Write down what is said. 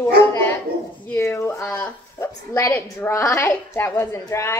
Sure that you let it dry. That wasn't dry.